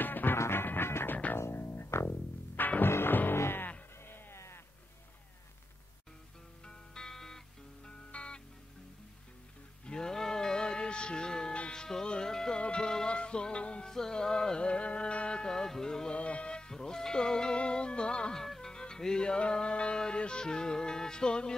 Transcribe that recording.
Я решил, что это было солнце, а это была просто луна. Я решил, что мир.